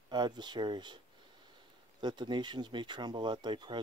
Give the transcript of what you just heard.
adversaries, that the nations may tremble at thy presence.